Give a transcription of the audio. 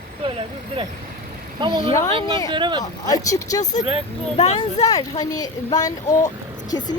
Böyle bir direk. Tam olarak Yani anlam veremedim. Açıkçası Renkli olması. benzer. Hani ben o kesinlikle.